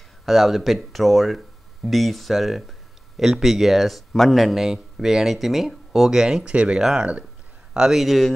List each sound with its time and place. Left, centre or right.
0.2 s speech: centre